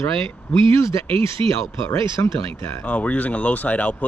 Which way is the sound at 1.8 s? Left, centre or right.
Left.